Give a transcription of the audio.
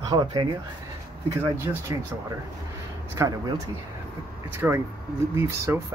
Jalapeno, because I just changed the water. It's kind of wilty. It's growing leaves so